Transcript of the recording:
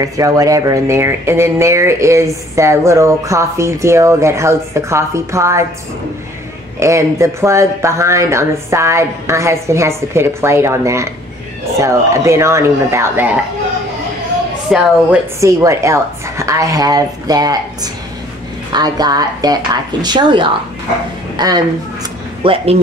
Throw whatever in there. And then there is the little coffee deal that holds the coffee pods. And the plug behind on the side, my husband has to put a plate on that. So I've been on him about that. So let's see what else I have that I got that I can show y'all. Let me